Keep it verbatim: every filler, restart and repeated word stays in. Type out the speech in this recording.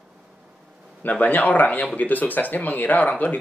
Nah, banyak orang yang begitu suksesnya mengira orang tua di